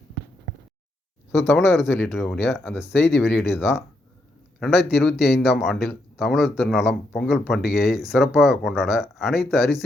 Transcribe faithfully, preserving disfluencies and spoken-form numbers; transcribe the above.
So தமிழக அரசு வெளியிட்டிருக்கக்கூடிய அந்த செய்தி வெளியீடு தான். ரெண்டாயிரத்தி இருபத்தி ஐந்தாம் ஆண்டில் தமிழர் திருநாளாம் பொங்கல் பண்டிகையை சிறப்பாக கொண்டாட அனைத்து அரிசி.